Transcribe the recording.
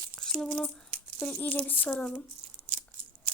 Şimdi bunu böyle iyice bir saralım.